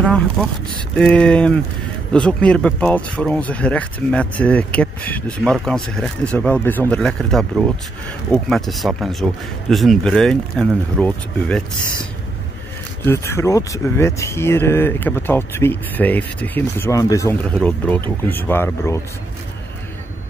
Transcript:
Aangekocht. Dat is ook meer bepaald voor onze gerechten met kip. Dus Marokkaanse gerechten is dat wel bijzonder lekker, dat brood. Ook met de sap en zo. Dus een bruin en een groot wit. Dus het groot wit hier, ik heb het al 2,50. Maar het is wel een bijzonder groot brood, ook een zwaar brood.